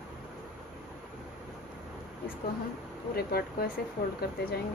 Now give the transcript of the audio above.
इसको हम पूरे पार्ट को ऐसे फोल्ड करते जाएंगे।